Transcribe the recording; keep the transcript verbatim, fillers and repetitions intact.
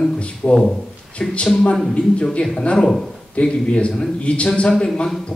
것이고 칠천만 민족이 하나로 되기 위해서는 이천삼백만.